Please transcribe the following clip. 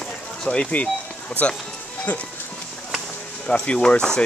So AP, What's up? Got a few words to say.